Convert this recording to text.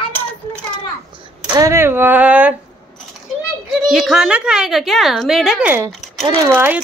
अरे वाह, ये खाना खाएगा क्या? मेढक है। अरे वाह, ये।